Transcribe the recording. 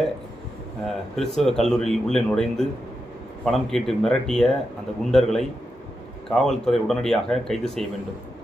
கிறிஸ்தவ கல்லூரியில் உள்ளே நுழைந்து பணம் கேட்டு மிரட்டிய அந்த குண்டர்களை காவல்துறை உடனடியாக கைது செய்ய வேண்டும்.